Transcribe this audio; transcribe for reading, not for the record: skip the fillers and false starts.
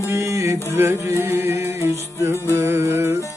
Ipleri isteme.